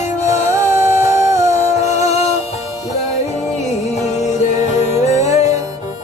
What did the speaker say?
Lady.